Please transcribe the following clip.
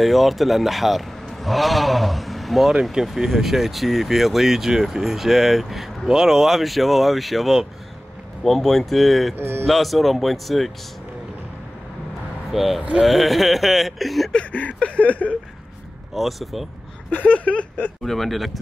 سيارته لأنه حار. مار يمكن فيها شيء، فيها ضيجه، فيها شيء. وأنا واحد من الشباب، واحد من الشباب 1.8، لا sorry 1.6. ف اسف. ها اليوم عندي.